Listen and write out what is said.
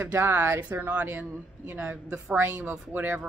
Have died, if they're not in, you know, the frame of whatever.